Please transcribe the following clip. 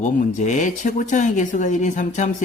5번 문제 최고차항의 계수가 1인 3차함수.